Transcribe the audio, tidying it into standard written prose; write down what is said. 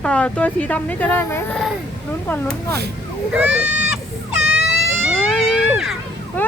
ต่อตัวสีดำนี่จะได้ไหม ลุ้นก่อนลุ้นก่อน เฮ้ย